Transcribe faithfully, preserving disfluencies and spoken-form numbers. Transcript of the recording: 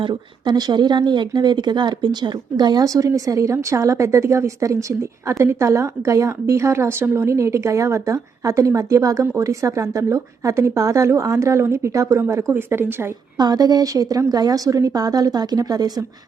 తన శరీరాన్ని యజ్ఞవేదికగా అర్పించారు. గయాసురుని శరీరం చాలా పెద్దదిగా విస్తరించింది. అతని తల గయా, బీహార్ రాష్ట్రంలోని నేటి గయా వద్ద, అతని మధ్య భాగం ఒరిస్సా ప్రాంతంలో, అతని పాదాలు ఆంధ్రాలోని పిఠాపురం వరకు విస్తరించాయి. పాదగయ క్షేత్రం గయాసురుని పాదాలు తాకిన ప్రదేశం.